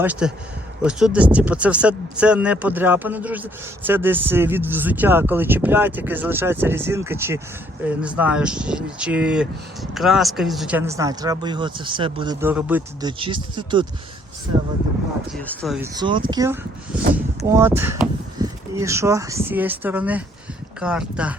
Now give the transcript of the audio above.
Бачите, ось тут десь, типу, це все це не подряпане, друзі. Це десь від взуття, коли чіпляють, якась залишається резинка, чи не знаю, чи краска від взуття, не знаю. Треба його це все буде доробити, дочистити тут. Все в адекваті 100%. От. І що з цієї сторони? Карта.